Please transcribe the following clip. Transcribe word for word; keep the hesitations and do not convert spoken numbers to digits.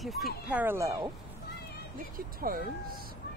Your feet parallel, lift your toes.